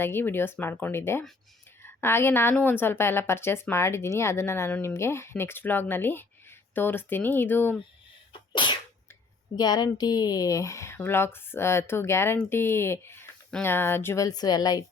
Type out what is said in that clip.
Videos ಮಾಡ್ಕೊಂಡಿದ್ದೆ. ಹಾಗೆ ನಾನು ಒಂದು ಸ್ವಲ್ಪ ಎಲ್ಲ ಪರ್ಚೇಸ್ ಮಾಡಿದ್ದೀನಿ. ಅದನ್ನು ನಾನು ನಿಮಗೆ ನೆಕ್ಸ್ಟ್ ವ್ಲಾಗ್ನಲ್ಲಿ ತೋರಿಸ್ತೀನಿ. ಇದು ಗ್ಯಾರಂಟಿ ವ್ಲಾಗ್ಸ್ ಅಥವಾ ಗ್ಯಾರಂಟಿ ಜುವೆಲ್ಸು ಎಲ್ಲ ಇತ್ತು.